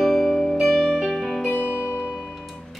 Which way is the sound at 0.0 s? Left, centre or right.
Centre.